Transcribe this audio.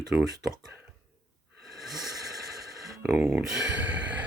Ось так. От.